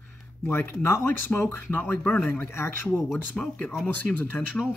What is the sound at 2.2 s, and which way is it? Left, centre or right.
Speech, left.